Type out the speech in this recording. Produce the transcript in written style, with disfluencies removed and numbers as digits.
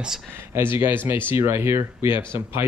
As you guys may see right here, we have some pipe.